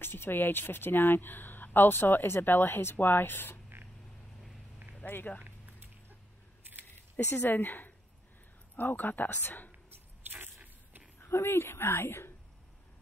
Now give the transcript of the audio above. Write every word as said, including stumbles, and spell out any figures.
Sixty-three, age fifty-nine. Also Isabella, his wife. There you go. This is in, oh God, that's, am I reading right?